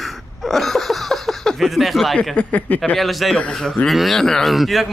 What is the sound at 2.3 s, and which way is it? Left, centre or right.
Speech, centre.